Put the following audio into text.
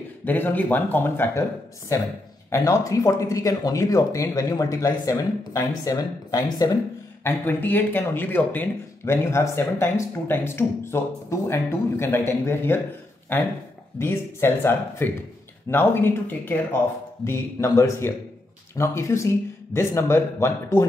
There is only one common factor, 7. And now 343 can only be obtained when you multiply 7 times 7 times 7, and 28 can only be obtained when you have 7 times 2 times 2. So 2 and 2 you can write anywhere here, and these cells are filled. Now we need to take care of the numbers here. Now if you see this number 200.